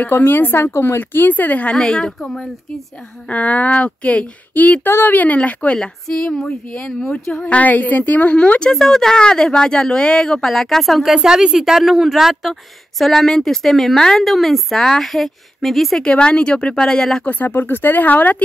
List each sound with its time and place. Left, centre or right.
0.3 s speech: left
1.8 s speech: centre
3.3 s speech: left
5.8 s speech: centre
8.7 s a woman's voice: centre
13.0 s a woman's voice: centre
16.0 s speech: centre
17.2 s speech: left